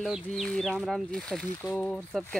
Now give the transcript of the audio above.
Hello जी, राम राम जी सभी को। और सब।